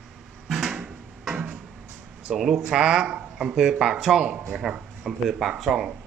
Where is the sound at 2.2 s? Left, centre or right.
Centre.